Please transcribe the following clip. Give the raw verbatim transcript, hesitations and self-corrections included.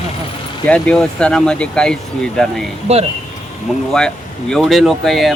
त्या देवस्थानामध्ये काहीच सुविधा नाही. बरं. मग वा एवढे लोक या.